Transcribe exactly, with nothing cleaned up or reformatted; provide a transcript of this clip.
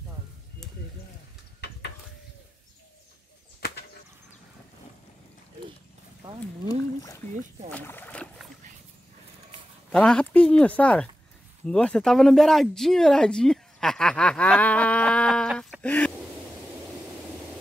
Tamanho desse peixe, cara. Tá na rapidinha, Sara. Nossa, você tava na beiradinha, beiradinha.